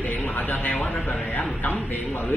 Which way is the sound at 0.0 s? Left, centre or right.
Left.